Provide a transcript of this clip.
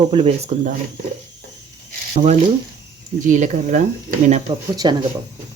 పోపులు వేసుకుందాము. ఆవాలు, జీలకర్ర, మినపప్పు, శనగపప్పు.